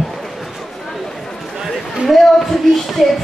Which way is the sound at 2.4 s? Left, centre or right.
Centre.